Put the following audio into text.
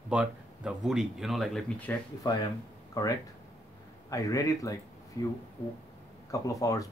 But the Voodie, you know, like, let me check if I am correct. I read it like few couple of hours